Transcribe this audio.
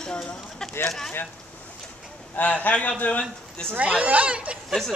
Yeah. How y'all doing? This is